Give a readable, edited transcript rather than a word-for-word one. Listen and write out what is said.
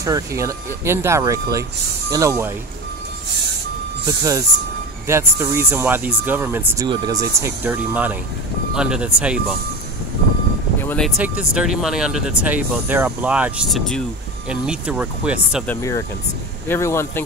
Turkey indirectly, in a way, because that's the reason why these governments do it, because they take dirty money under the table. And when they take this dirty money under the table, they're obliged to do and meet the requests of the Americans. Everyone thinks